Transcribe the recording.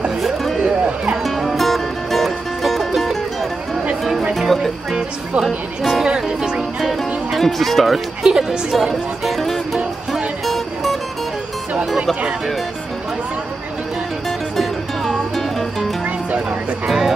Yeah. Because we were there with friends. It's funny. Just hearing it. It just starts. Yeah, it just starts. So we went down and listened. We said, we're really not interested. Friends of ours.